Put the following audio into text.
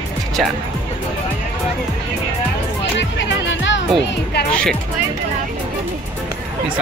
अच्छा। Oh shit.